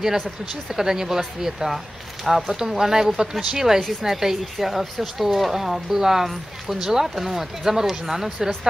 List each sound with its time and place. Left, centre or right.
0.7 s speech: centre